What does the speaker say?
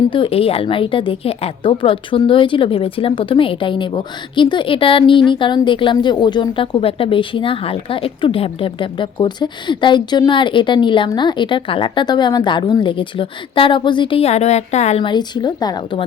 কিন্তু এই আলমারিটা দেখে এত পছন্দ হয়েছিল, ভেবেছিলাম প্রথমে এটাই নেব, কিন্তু এটা নিইনি, কারণ দেখলাম যে ওজনটা খুব একটা বেশি না, হালকা একটু ঢ্যাপ ঢ্যাপ ঢ্যাপ ঢ্যাপ করছে, তাই জন্য আর এটা নিলাম না। এটার কালারটা তবে আমার দারুণ লেগেছিলো। তার অপোজিটেই আরও একটা আলমারি ছিল, দাঁড়াও তোমাদের।